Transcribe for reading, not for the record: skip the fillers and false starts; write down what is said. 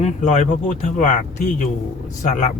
รอยพระพุทธบาทที่อยู่สระ